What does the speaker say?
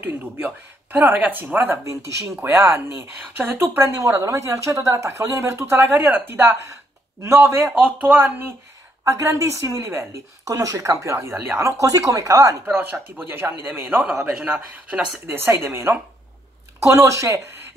In dubbio. Però ragazzi, Morata ha 25 anni, cioè se tu prendi Morata, lo metti nel centro dell'attacco, lo tieni per tutta la carriera, ti dà 9, 8 anni a grandissimi livelli. Conosce il campionato italiano, così come Cavani, però c'ha tipo 10 anni di meno, no vabbè, ce n'ha 6 di meno. Conosce